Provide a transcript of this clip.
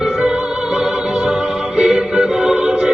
기쁘고.